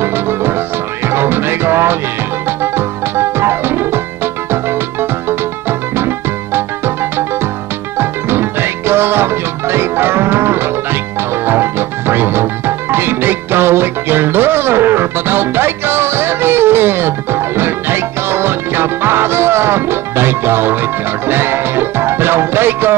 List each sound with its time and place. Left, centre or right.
0.0 s music: right
8.0 s music: right